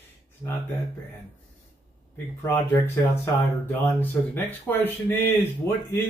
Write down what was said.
It's not that bad. Big projects outside are done. So the next question is, what is